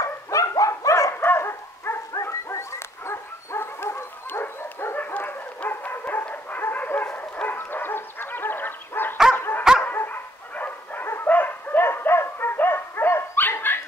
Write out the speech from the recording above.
(no speech)